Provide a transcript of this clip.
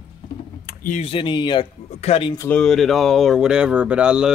use any cutting fluid at all or whatever, but I